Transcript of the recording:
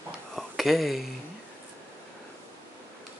Okay.